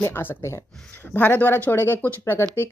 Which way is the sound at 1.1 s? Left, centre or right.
Left.